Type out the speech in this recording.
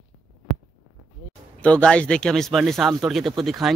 तो गाइस देखिए हम इस बढ़नी से आम तोड़ के आपको दिखाएंगे।